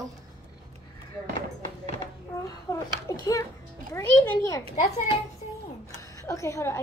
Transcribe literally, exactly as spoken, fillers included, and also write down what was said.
Oh, hold on. I can't breathe in here. That's what I'm saying. Okay, hold on.